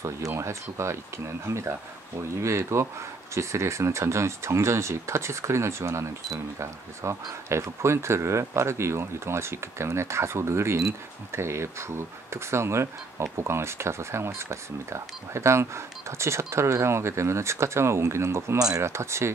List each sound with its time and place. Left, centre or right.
0.3 s speech: right